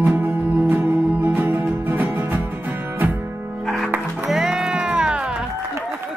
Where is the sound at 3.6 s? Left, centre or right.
Centre.